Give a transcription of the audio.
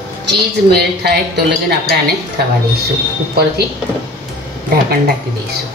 Cheese melt થાય તો લગીન આપણે આને થવા દઈશું. ઉપરથી ઢાંકણ ઢાંકી દઈશું.